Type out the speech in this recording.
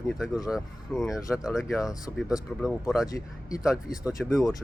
Tego, że ta Legia sobie bez problemu poradzi i tak w istocie było.